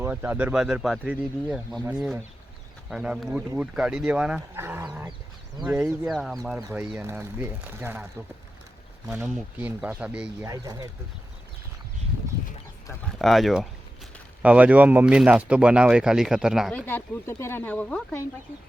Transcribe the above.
ચાદર બાદર પાથરી દીધી છે મમ્મીએ અને બૂટ બૂટ કાઢી દેવાના. બેહી ગયા અમારા ભાઈ અને બે જણા તો મને મૂકીને પાછા બેહી ગયા. આ જો, હવે જો મમ્મી નાસ્તો બનાવે ખાલી ખતરનાક. ભાઈ, તાર કુર્તો પહેરાને આવો હો ખાઈને પછી.